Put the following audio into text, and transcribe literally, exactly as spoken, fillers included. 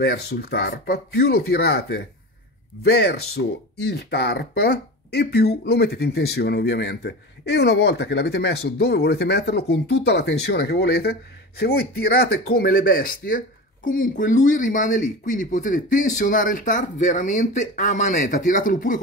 Verso il tarp, più lo tirate verso il tarp e più lo mettete in tensione ovviamente. E una volta che l'avete messo dove volete metterlo con tutta la tensione che volete, se voi tirate come le bestie, comunque lui rimane lì, quindi potete tensionare il tarp veramente a manetta, tiratelo pure.